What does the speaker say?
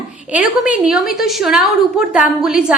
এরকমই নিয়মিত সোনা ও রূপোর দামগুলি।